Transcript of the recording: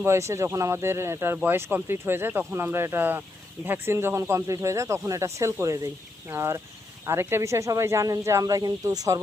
বয়সে যখন আমাদের এটার বয়স কমপ্লিট হয়ে যায়, তখন আমরা এটা ভ্যাকসিন যখন কমপ্লিট হয়ে যায় তখন এটা সেল করে দিই। আর আরেকটা বিষয় সবাই জানেন যে আমরা কিন্তু।